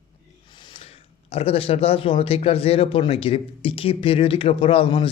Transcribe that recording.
Arkadaşlar, daha sonra tekrar Z raporuna girip iki periyodik raporu almanız.